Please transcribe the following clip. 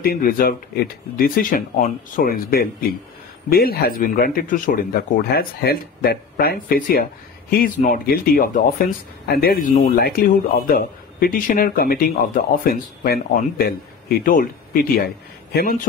Reserved its decision on Soren's bail plea. Bail has been granted to Soren. The court has held that prima facie he is not guilty of the offence and there is no likelihood of the petitioner committing of the offence when on bail, he told PTI. Hemant.